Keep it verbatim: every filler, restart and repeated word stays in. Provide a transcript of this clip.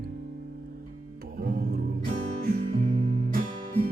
поруч.